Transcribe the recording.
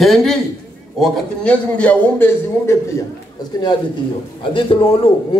Hendi, wakati Mwenyezi Mungu yaumbe ziumbe pia. Maskini hadithi hiyo. Hadithi lulu.